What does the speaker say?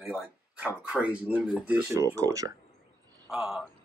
They like kind of crazy limited edition. Soil culture.